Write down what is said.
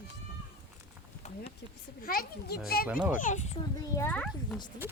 Ayak yapısı bile Hadi gidelim Ayaklarına bak. ya şuraya. Çok ilginç değil.